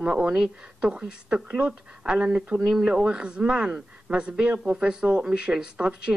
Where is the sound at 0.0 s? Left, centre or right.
Right.